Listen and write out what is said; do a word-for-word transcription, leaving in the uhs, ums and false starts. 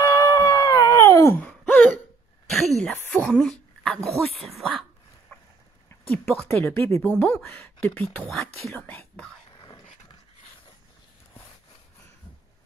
Crie la fourmi à grosse voix, qui portait le bébé bonbon depuis trois kilomètres.